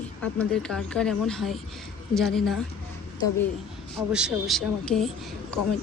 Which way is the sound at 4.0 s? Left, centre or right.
Centre.